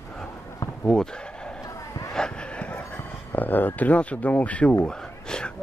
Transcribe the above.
Вот. 13 домов всего.